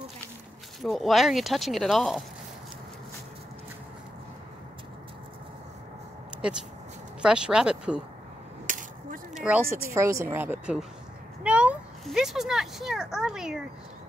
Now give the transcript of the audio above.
Why are you touching it at all? It's fresh rabbit poo. Or else it's frozen rabbit poo. No, this was not here earlier.